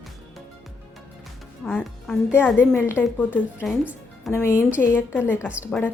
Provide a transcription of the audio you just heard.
అంతే, అదే మెల్ట్ అయిపోతుంది ఫ్రెండ్స్. మనం ఏం చేయక్కర్లేదు, కష్టపడ.